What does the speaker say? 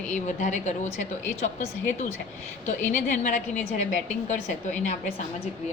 એ વધારે કરવો છે, તો એ ચોક્કસ હેતુ છે. તો એને ધ્યાનમાં રાખીને જ્યારે બેટિંગ કરશે તો એને આપણે સામાજિક.